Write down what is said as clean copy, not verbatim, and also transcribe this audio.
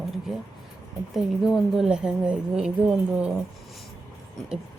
ಅವರಿಗೆ. ಮತ್ತು ಇದು ಒಂದು ಲೆಹೆಂಗ, ಇದು ಒಂದು.